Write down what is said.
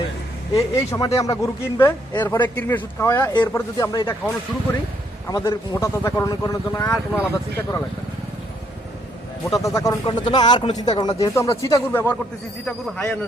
এই সময়টাই আমরা গরু কিনবে, এরপরে কৃমি ওষুধ খাওয়ায়া, এরপরে যদি আমরা এটা খাওয়ানো শুরু করি, আমাদের মোটা তাজাকরণ করানোর জন্য আর কোনো আলাদা চিন্তা করা লাগবে না। মোটা তাজাকরণ করানোর জন্য আর কোনো চিন্তা করো না, যেহেতু আমরা চিটাগুড় ব্যবহার করতেছি, চিটাগুড় হাই।